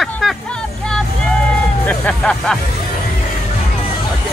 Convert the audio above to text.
Top, Captain!